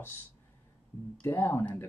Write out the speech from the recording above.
Down and